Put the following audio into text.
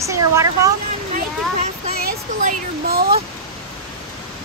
See your waterfall? Make it past the escalator, boy.